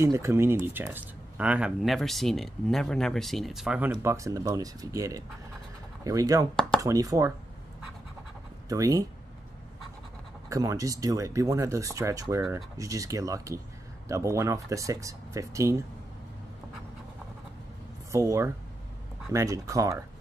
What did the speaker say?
In the community chest. I have never seen it. Never, never seen it. It's $500 in the bonus if you get it. Here we go. 24. 3. Come on, just do it. Be one of those stretch where you just get lucky. Double one off the 6. 15. 4. Imagine car.